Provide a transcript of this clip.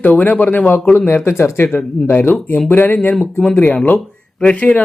ടൊവിനോ പറഞ്ഞ വാക്കുകളും നേരത്തെ ചർച്ച ചെയ്തിട്ടുണ്ടായിരുന്നു. എമ്പുരാനിൽ ഞാൻ മുഖ്യമന്ത്രിയാണല്ലോ, റഷ്യയിലാണ്.